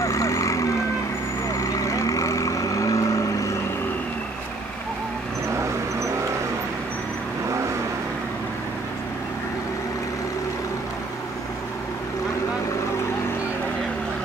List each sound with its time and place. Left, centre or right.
0.0 s vehicle: left